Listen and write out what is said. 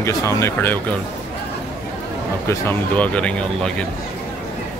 के सामने खड़े होकर आपके सामने दुआ करेंगे अल्लाह के।